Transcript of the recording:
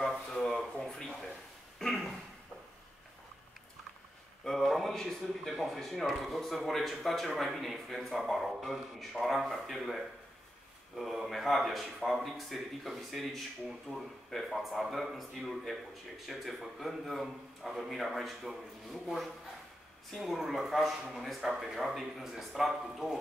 Conflicte. Românii și sârbii de confesiune ortodoxă vor recepta cel mai bine influența barocă. În Timișoara, în cartierele Mehadia și Fabric, se ridică biserici cu un turn pe fațadă în stilul epocii, excepție făcând Adormirea Maicii Domnului din Lugoj, singurul lăcaș românesc a perioadei înzestrat cu două